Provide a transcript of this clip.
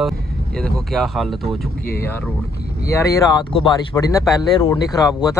ये देखो क्या हालत हो चुकी है यार रोड की। यार ये रात को बारिश पड़ी ना, पहले रोड नहीं ख़राब हुआ था।